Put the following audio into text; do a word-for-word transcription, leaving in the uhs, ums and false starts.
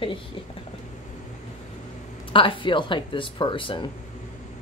Yeah. I feel like this person.